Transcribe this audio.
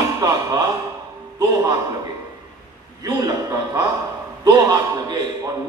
लगता था दो हाथ लगे, यूं लगता था दो हाथ लगे और।